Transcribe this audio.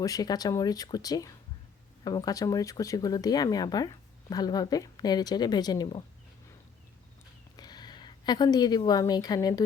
সেই কাঁচামরিচ কুচি এবং কাঁচামরিচ কুচিগুলো দিয়ে আমি আবার ভালোভাবে নেড়ে চেড়ে ভেজে নিব। এখন দিয়ে দিব আমি এখানে 2